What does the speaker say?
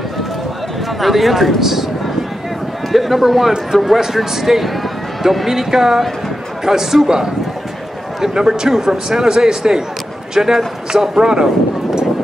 Here are the entries. Hip number 1 from Western State, Dominica Kasuba. Hip number 2 from San Jose State, Jeanette Zambrano.